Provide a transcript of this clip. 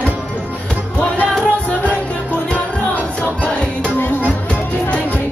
Olha a rosa branca, põe a rosa ao peito. Quem tem quem.